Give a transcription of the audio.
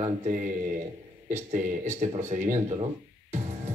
Adelante este procedimiento, ¿no?